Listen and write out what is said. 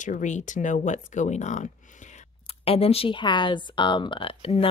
to read to know what's going on. And then she has